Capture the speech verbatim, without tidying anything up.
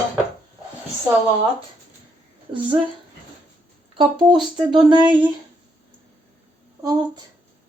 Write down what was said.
Салат з капусти до неї. От.